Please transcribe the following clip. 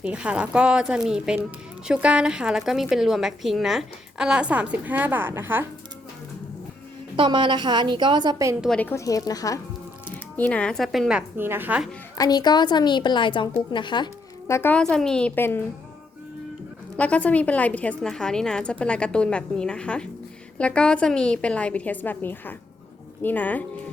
นี่ค่ะ แล้วก็จะมีเป็นชูก้านะคะ แล้วก็มีเป็นรวมแบ็คพิงนะอันละ 35 บาทนะคะ ต่อมานะคะ อันนี้ก็จะเป็นตัว deco tape นะคะ นี่นะจะเป็นแบบนี้นะคะ อันนี้ก็จะมีเป็นลายจองกุ๊กนะคะ แล้วก็จะมีเป็นลาย BTS นะคะ นี่นะจะเป็นลายการ์ตูนแบบนี้นะคะ แล้วก็จะมีเป็นลาย BTS แบบนี้ค่ะ นี่นะ